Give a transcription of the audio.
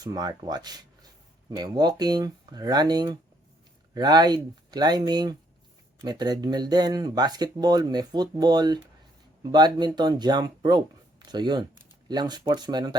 Smartwatch. May walking, running, ride, climbing, may treadmill din, basketball, may football, badminton, jump rope. So yun, ilang sports meron tayo.